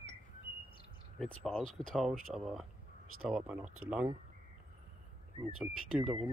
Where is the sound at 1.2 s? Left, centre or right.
Centre.